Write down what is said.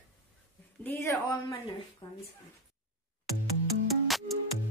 These are all my Nerf guns.